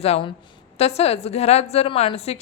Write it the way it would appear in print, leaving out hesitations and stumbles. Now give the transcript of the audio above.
जाऊन. तसंच घरात जर मानसिक.